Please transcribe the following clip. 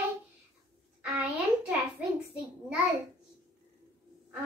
I am traffic signal.